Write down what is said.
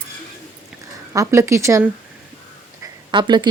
आपलं किचन.